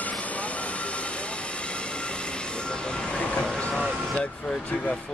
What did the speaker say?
Doug fir 2x4.